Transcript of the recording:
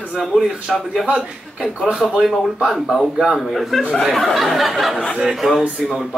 אז אמרו לי עכשיו בדיעבד, כן, כל החברים מהאולפן באו גם עם הילדים שלהם. אז כל הרוסים מהאולפן.